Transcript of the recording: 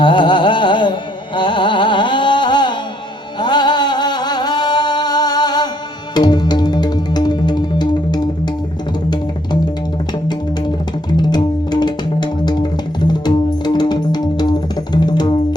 आ, आ, आ.